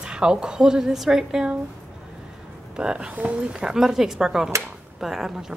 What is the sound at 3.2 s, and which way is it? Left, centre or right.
Speech, right.